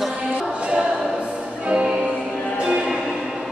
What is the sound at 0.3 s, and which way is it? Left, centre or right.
Music, right.